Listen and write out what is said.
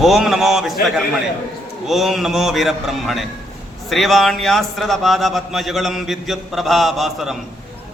ఓం నమో విశ్వకర్మణే, ఓం నమో వీరబ్రహ్మణే. శ్రీవాణ్యాశ్రిత పాద పద్మయుగళం విద్యుత్ ప్రభాభాసురం.